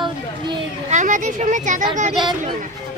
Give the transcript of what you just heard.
আমাদের সময় চাদর গাও দিয়েছিল।